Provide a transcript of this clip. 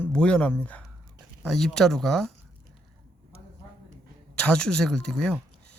모연화입니다. 잎자루가 자주색을 띠고요.